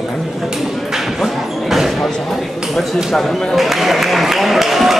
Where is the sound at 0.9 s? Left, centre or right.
Centre.